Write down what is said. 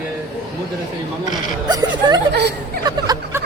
ಮೂದರ ಸರಿ ಮಂಗ ಮಾಡ್ತಿದ್ದಾರೆ.